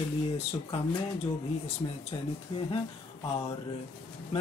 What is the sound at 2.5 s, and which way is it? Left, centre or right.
Speech, left.